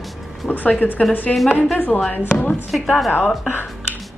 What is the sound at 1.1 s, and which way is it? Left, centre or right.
Speech, left.